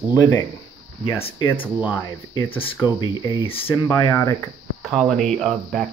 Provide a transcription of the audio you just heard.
Living. Yes, it's live. It's a SCOBY, a symbiotic colony of bacteria.